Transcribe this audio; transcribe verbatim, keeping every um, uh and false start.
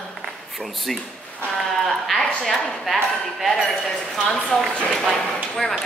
Front seat. Uh, actually, I think the back would be better if there's a console that you could, like, where am I